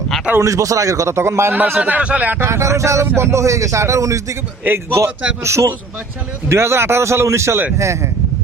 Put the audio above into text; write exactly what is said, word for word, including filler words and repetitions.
আঠারো উনিশ বছর আগের কথা, তখন মায়ানমার সাথে আঠারো সালে বন্ধ হয়ে গেছে, আঠারো উনিশ দিকে। এই দুই হাজার আঠারো সালে উনিশ সালে। হ্যাঁ হ্যাঁ।